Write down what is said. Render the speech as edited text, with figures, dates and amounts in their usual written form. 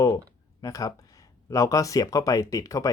นะครับ เราก็เสียบเข้าไปติดเข้าไป